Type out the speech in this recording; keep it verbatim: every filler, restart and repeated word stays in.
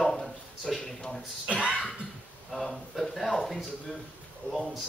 Dominant social and economic system. Um, but now things have moved along.